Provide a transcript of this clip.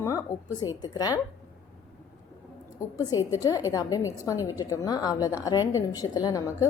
உப்பு சேர்த்துக்கிறேன். உப்பு சேர்த்துட்டு இதை அப்படியே மிக்ஸ் பண்ணி விட்டுட்டோம்னா அவ்வளோதான். 2 நிமிஷத்தில் நமக்கு